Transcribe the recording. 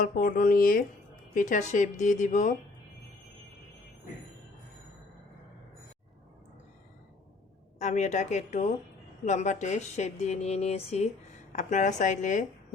অল্প ডো নিয়ে পিঠার শেপ দিয়ে দিব। আমি এটাকে একটু লম্বাটে শেপ দিয়ে নিয়ে নিয়েছি। আপনারা চাইলে